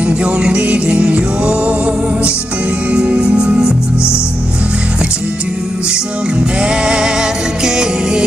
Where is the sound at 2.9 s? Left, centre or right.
Right.